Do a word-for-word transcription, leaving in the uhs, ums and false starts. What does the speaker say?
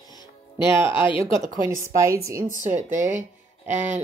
Now, uh, you've got the Queen of Spades insert there, and